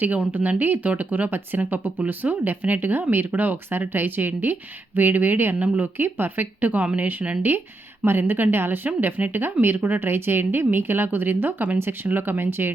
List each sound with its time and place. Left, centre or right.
0.0 s speech: right
3.7 s speech: right
5.5 s speech: right
6.0 s speech: right
6.7 s speech: right
8.0 s a woman's voice: right
9.0 s a woman's voice: right